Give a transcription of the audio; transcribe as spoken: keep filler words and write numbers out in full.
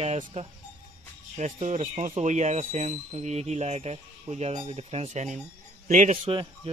है इसका। वैसे तो रिस्पॉन्स तो वही आएगा सेम, क्योंकि एक ही लाइट है, कोई ज़्यादा डिफरेंस है नहीं। प्लेट इसको जो।